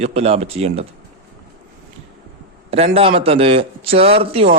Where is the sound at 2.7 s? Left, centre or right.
Right.